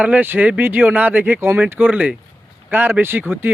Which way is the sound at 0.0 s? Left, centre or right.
Right.